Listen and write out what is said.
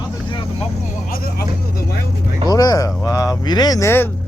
아들 지나가도 맛보면 아들도 더 많이 오던가. 그래. 와, 미래에 내.